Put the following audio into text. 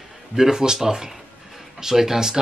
Beautiful stuff. So you can scan.